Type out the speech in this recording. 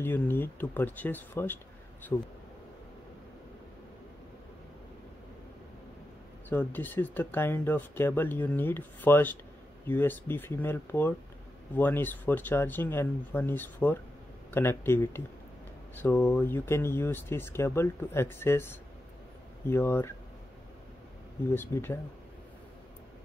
You need to purchase first. So this is the kind of cable you need. First, USB female port, one is for charging and one is for connectivity. So you can use this cable to access your USB drive.